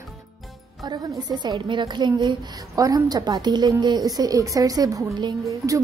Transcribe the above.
और अब हम इसे साइड में रख लेंगे और हम चपाती लेंगे, इसे एक साइड से भून लेंगे। जो।